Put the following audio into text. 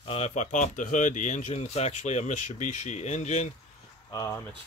If I pop the hood, the engine is actually a Mitsubishi engine. It's